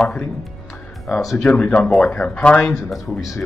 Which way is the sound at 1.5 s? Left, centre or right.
Centre.